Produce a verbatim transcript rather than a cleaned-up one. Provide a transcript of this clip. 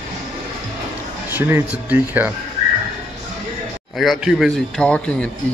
She needs a decaf. I got too busy talking and eating.